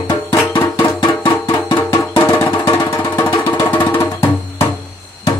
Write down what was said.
(no speech)